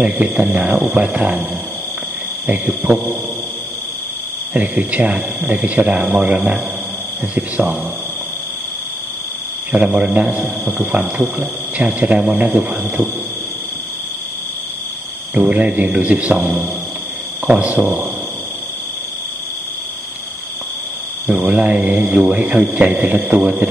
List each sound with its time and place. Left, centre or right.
0.0 s speech: right
2.4 s speech: right
4.6 s speech: right
9.7 s speech: right
15.3 s speech: right
21.3 s speech: right